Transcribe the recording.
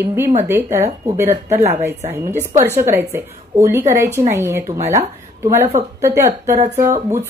बेंबीमध्ये त्याला कुबेर अत्तर लावायचं आहे, म्हणजे स्पर्श करायचंय, ओली करायची नाहीये तुम्हाला. तुम्हाला फक्त ते अत्तराचं बूच.